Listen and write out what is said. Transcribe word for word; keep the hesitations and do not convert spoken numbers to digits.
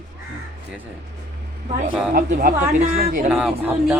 ঠিক আছে। ভাবতে ভাবতে পেরেছিলেন যে এরকম না, ভাবতে।